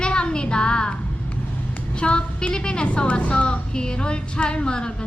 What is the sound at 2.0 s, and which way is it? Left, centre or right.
A woman's voice, centre.